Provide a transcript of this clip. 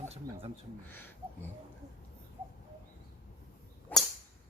3,000명, 3,000명.